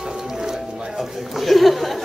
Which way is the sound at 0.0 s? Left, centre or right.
Centre.